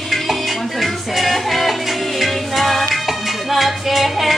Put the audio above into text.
137.